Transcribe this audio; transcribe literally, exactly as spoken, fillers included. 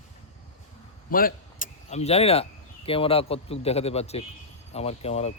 মানে আমি জানি না ক্যামেরা কতটুকু দেখাতে পারছে, আমার ক্যামেরা।